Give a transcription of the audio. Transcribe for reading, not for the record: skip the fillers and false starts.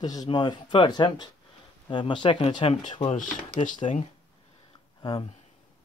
This is my third attempt. My second attempt was this thing.